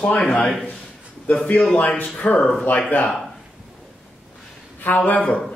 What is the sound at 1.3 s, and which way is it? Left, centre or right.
A man's voice, left.